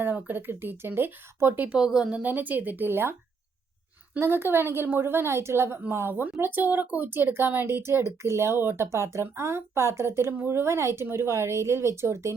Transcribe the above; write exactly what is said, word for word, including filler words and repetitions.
നമുക്കിവിടെ കിട്ടിയിട്ടുണ്ട്. പൊട്ടിപ്പോകുകയൊന്നും തന്നെ ചെയ്തിട്ടില്ല. നിങ്ങൾക്ക് വേണമെങ്കിൽ മുഴുവനായിട്ടുള്ള മാവും നമ്മൾ ചോറൊക്കെ ഊറ്റിയെടുക്കാൻ വേണ്ടിയിട്ട് എടുക്കില്ല ഓട്ടപാത്രം, ആ പാത്രത്തിൽ മുഴുവനായിട്ടും ഒരു വാഴയിലയിൽ വെച്ച് കൊടുത്തതിന്.